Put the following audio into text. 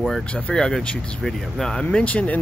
Work, so I figured I'd go and shoot this video. Now, I mentioned in